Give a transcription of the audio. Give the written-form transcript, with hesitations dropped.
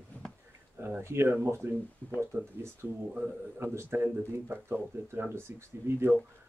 Here, most important is to understand the impact of the 360 video.